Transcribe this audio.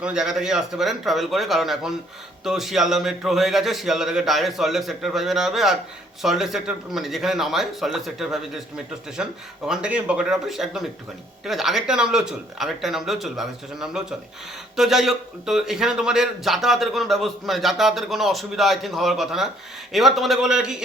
কোনো জায়গা থেকেই আসতে পারেন ট্রাভেল করে, কারণ এখন তো শিয়ালদা মেট্রো হয়ে গেছে। শিয়ালদা থেকে ডাইরেক্ট সল্টলেক সেক্টর 5-এ নামবে, আর সল্টলেক সেক্টর মানে যেখানে নামায় সল্টলেক সেক্টর 5-এ যে মেট্রো স্টেশন, ওখান থেকেই পকেটের অফিস একদম একটুখানি, ঠিক আছে। আগেরটা নামলেও চলবে, আগেরটা নামলেও চলবে, আগের স্টেশন নামলেও চলে। তো যাই হোক, তো এখানে তোমাদের যাতায়াতের কোনো ব্যবস্থা মানে যাতায়াতের কোনো অসুবিধা I think হওয়ার কথা না। এবার তোমাদের বলে রাখি।